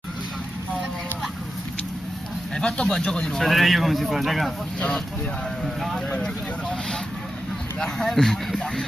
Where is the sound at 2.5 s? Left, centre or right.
Centre.